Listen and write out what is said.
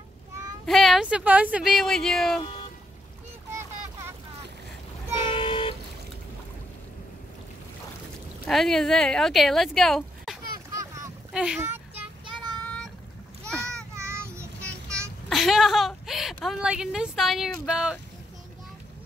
Hey, I'm supposed to be with you. I was gonna say, okay, let's go. I'm like in this tiny boat.